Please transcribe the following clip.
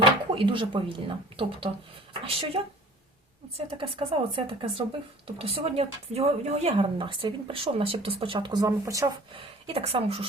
М'яку і дуже повільно. Тобто, а що я? Це я таке сказав, оце я таке зробив. Тобто сьогодні в нього є гарний настрій. Він прийшов, начебто спочатку з вами почав, і так само.